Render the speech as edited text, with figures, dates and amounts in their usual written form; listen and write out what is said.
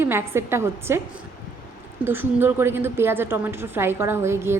ম্যাক্সেরটা হচ্ছে। তো সুন্দর করে কিন্তু পেঁয়াজ আর টমেটোটা ফ্রাই করা হয়ে গিয়ে।